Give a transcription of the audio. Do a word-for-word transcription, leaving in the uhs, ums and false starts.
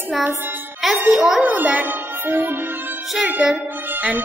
Class, as we all know that food, shelter and